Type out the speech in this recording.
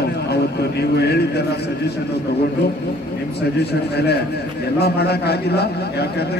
ಅವತ್ತು ನೀವು ಹೇಳಿದ್ದೆಲ್ಲ ಸಜೆಷನ್ ತಗೊಂಡು ನಿಮ್ ಸಜೆಷನ್ ಮೇಲೆ ಎಲ್ಲ ಮಾಡಕ್ಕಾಗಿಲ್ಲ, ಯಾಕಂದ್ರೆ.